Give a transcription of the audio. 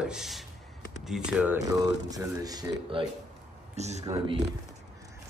Much detail that goes into this shit. Like, this is gonna be.